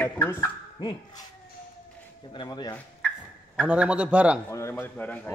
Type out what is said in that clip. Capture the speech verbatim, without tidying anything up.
Bagus. Hmm. Kita remote ya. Ono remote barang. Ono remote barang.